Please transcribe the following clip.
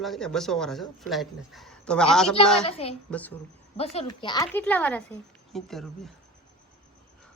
લાગે છે 200 વાળા છે ફ્લાઇટ ને. તો હવે આ સપલા કેટલા વાળા છે? 200 રૂપિયા. 200 રૂપિયા. આ કેટલા વાળા છે? 70 રૂપિયા.